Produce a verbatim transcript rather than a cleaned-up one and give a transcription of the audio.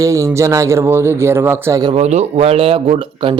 Engine ಆಗಿರ್ಬೋದು, gear box ಆಗಿರ್ಬೋದು, ಒಳ್ಳೆಯ ಗುಡ್ ಕಂಡೀಷನ್.